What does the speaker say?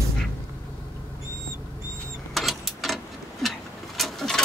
Okay, let's go.